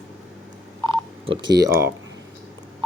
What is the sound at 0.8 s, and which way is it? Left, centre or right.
Telephone dialing, right.